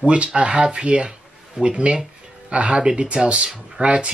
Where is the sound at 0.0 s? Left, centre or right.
Right.